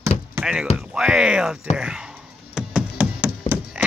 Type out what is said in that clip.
And it goes way up there.